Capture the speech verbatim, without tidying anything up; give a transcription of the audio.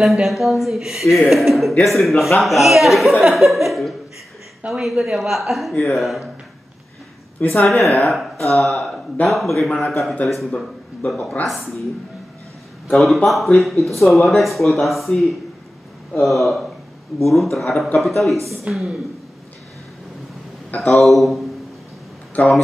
Dangkal sih. Iya, dia sering bilang dangkal. Iya. Jadi kita ikut gitu. Kamu ikut ya, Pak. Iya. Misalnya ya, uh, dalam bagaimana kapitalisme ber- beroperasi, kalau di pabrik itu selalu ada eksploitasi uh, buruh terhadap kapitalis. Mm. Atau kalau